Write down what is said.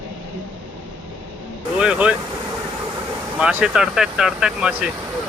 होय होय, मासे चढतायत, चढतायत मासे.